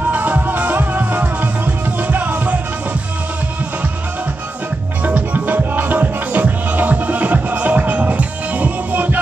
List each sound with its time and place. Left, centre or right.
0.1 s music: right
5.0 s music: right